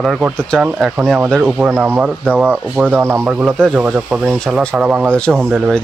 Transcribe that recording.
Order করতে চান এখনই আমাদের উপরে দেওয়া নাম্বারগুলোতে যোগাযোগ করবেন। ইনশাল্লাহ সারা বাংলাদেশে হোম ডেলিভারি।